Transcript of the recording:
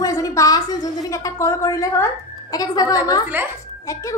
মোৰ এজনী বা আছিল, যোনজনীক এটা কল কৰিলে হ'ল, একে কোবাই আমাৰ একে।